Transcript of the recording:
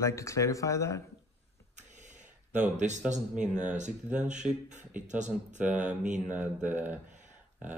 Like to clarify that? No, this doesn't mean citizenship. It doesn't mean the